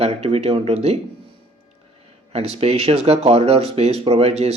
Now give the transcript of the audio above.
Connectivity ఉంటుంది. And స్పేషియస్గా corridor space provide చేసి.